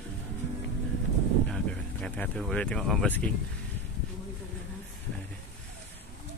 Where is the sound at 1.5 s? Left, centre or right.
Centre.